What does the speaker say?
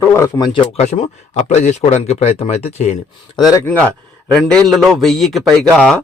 వాళ్ళకు మంచి అవకాశము, అప్లై చేసుకోవడానికి ప్రయత్నం అయితే చేయండి. అదే రకంగా 2 ఏళ్లలో 1000కి పైగా.